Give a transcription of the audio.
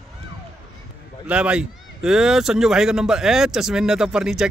ले भाई, ए संजू भाई का नंबर, ए चश्मे ने तो पर नीचे।